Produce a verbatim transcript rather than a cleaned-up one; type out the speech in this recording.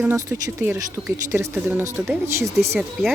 дев'яносто чотири штуки чотириста дев'яносто дев'ять, шістдесят п'ять.